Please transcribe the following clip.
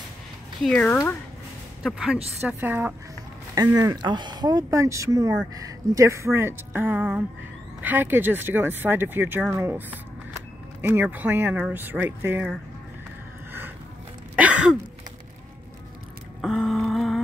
Here to punch stuff out, and then a whole bunch more different packages to go inside of your journals and your planners right there.